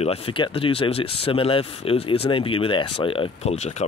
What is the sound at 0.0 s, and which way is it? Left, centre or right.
Speech, left.